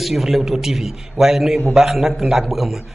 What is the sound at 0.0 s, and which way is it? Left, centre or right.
A man's voice, centre.